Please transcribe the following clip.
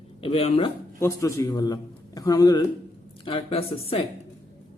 এবার আমরা কস্ট শিখে ফেললাম। এখন আমাদের আরেকটা আছে সেক।